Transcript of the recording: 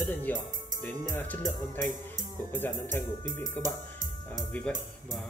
Rất là nhiều đến chất lượng âm thanh của cái dàn âm thanh của quý vị các bạn. Vì vậy mà.